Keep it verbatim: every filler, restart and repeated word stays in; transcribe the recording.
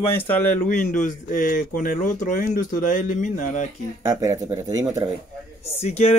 Va a instalar el Windows eh, con el otro Windows, tú da eliminar aquí. Ah, espérate, espérate, dime otra vez. Si quieres.